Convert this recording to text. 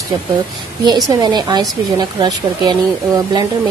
जब ये इसमें मैंने आइस भी जो है ना क्रश करके यानी ब्लेंडर में।